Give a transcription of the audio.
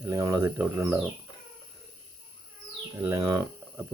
അല്ലെങ്കിൽ നമ്മളെ സിറ്റ് ഔട്ടിലുണ്ടാവും, അല്ലെങ്കിൽ.